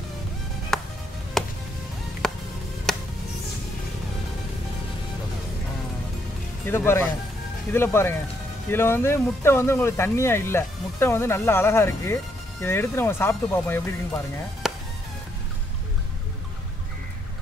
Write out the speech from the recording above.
இதை பாருங்க, இதில் பாருங்க, இதில் வந்து முட்டை வந்து உங்களுக்கு தண்ணியாக இல்லை, முட்டை வந்து நல்லா அழகாக இருக்குது. இதை எடுத்து நம்ம சாப்பிட்டு பார்ப்போம் எப்படி இருக்குன்னு பாருங்கள்.